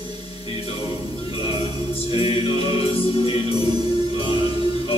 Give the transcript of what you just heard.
He don't plant potatoes, he don't plant.